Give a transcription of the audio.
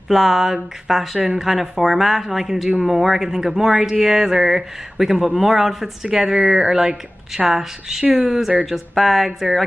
vlog fashion kind of format, and I can do more. I can think of more ideas, or we can put more outfits together, or like chat shoes or just bags, or I